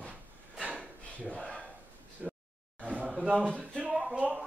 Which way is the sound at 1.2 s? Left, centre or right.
Centre.